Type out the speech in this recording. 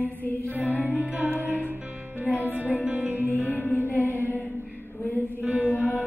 Fancy shiny cars, that's when you need me there with you all.